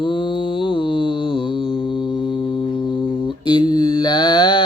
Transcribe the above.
ইল্লা।